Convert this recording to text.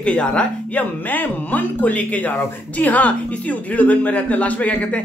जा रहा है या मैं मन को लेके जा रहा हूं। जी हाँ, इसी उधेड़ में रहते हैं। लास्ट में क्या कहते हैं?